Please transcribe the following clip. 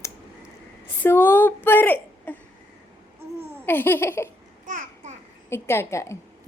Super. ഇക്കാക്ക.